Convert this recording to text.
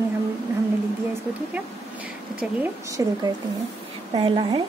हमने लिख दिया इसको, ठीक है। तो चलिए शुरू करते हैं। पहला है।